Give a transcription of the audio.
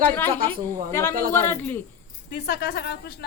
राहिली, त्याला मी ओरडली. ती सकाळ सकाळ कृष्णा.